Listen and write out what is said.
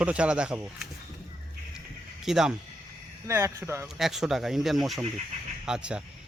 ছোটো চারা দেখাবো। কি দাম? না, 100 টাকা করে। 100 টাকা, ইন্ডিয়ান মৌসম্বি। আচ্ছা।